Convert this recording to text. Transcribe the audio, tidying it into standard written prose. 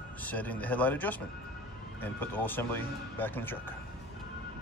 Setting the headlight adjustment and put the whole assembly back in the truck.